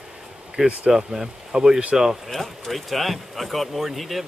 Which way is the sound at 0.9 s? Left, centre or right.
Centre.